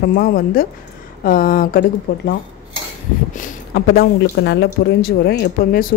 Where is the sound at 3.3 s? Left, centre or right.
Left.